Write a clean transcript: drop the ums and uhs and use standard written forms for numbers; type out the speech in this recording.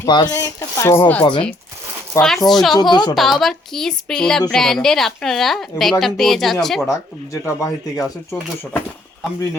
Purse সহ পাবেন। Purse সহ, তাও আবার কিস বিড়লা ব্র্যান্ডের আপনারা ব্যাগটা পেয়ে যাচ্ছেন। প্রোডাক্ট যেটা বাহির থেকে আসে 1400 টাকা। আমরিনের।